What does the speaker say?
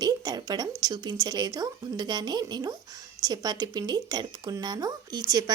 తడపడం చూపించలేదు, ముందుగానే నేను చపాతీ పిండి తడుపుకున్నాను. ఈ చపాతీ.